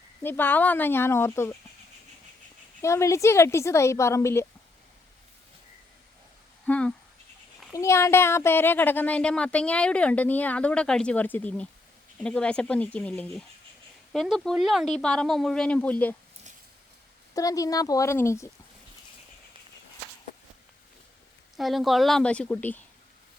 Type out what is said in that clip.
നീ പാവാന്നാ ഞാൻ ഓർത്തത്. ഞാൻ വിളിച്ച് കെട്ടിച്ചതാ ഈ പറമ്പിൽ. ഇനി ആണ്ടെ ആ പേരെ കിടക്കുന്നതിന്റെ മത്തങ്ങായുടെ ഉണ്ട്, നീ അതുകൂടെ കടിച്ച് പറിച്ച് തിന്നി. നിനക്ക് വിശപ്പ് നിൽക്കുന്നില്ലെങ്കിൽ. എന്ത് പുല്ലുണ്ട് ഈ പറമ്പ് മുഴുവനും പുല്ല്. ഇത്രയും തിന്നാ പോരെ നിനക്ക്. എന്തായാലും കൊള്ളാം പശുക്കുട്ടി.